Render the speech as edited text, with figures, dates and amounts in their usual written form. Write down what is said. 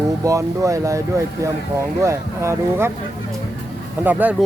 ดูบอลด้วยอะไรด้วยเตรียมของด้วยดูครับ อันดับแรกดู